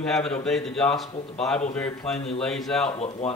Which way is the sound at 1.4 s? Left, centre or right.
Centre.